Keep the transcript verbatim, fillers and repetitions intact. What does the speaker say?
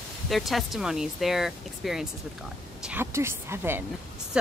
Their testimonies, their experiences with God. Chapter seven. So